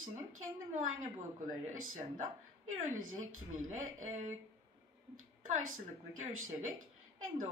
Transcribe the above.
Kişinin kendi muayene bulguları ışığında üroloji hekimiyle karşılıklı görüşerek en doğru